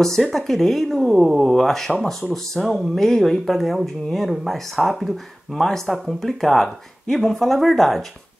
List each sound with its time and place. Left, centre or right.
0.0 s speech: centre